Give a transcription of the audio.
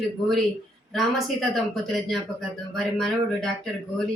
గోలి రామసీత దంపతుల జ్ఞాపకార్థం వారి మనవడు డాక్టర్ గోలి.